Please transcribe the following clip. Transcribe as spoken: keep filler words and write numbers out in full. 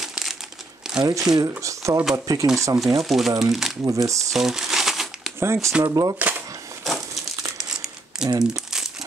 I actually thought about picking something up with um with this, so thanks, Nerd Block. And.